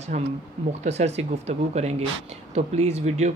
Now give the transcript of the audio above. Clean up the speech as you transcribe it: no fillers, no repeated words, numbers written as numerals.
हम मुख्तसर सी गुफ्तगू करेंगे, तो प्लीज़ वीडियो।